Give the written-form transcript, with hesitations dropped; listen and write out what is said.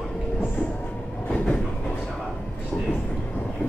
行きです。4号車は指定席。